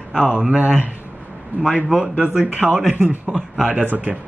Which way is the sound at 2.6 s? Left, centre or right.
Centre.